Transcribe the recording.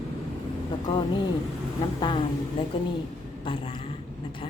แล้วก็นี่น้ำตาลแล้วก็นี่ปลาร้านะคะ